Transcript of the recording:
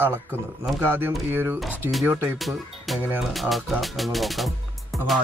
അളക്കുന്നത്. നമുക്ക് ആദ്യം ഈ ഒരു സ്റ്റീരിയോ ടൈപ്പ് എങ്ങനെയാണ് അളക്കാം എന്ന് നോക്കാം. അപ്പോൾ